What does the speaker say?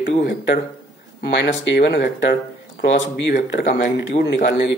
A2 vector minus A1 vector cross B vector का magnitude निकालने की।